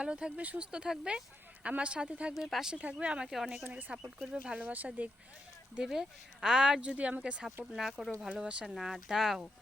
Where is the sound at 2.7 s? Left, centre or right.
Right.